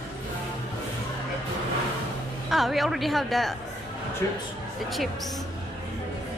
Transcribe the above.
Ah, we already have the Chips. The chips.